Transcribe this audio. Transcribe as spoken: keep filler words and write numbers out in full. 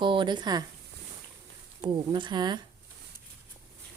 กอด้วยค่ะ ปลูกนะคะ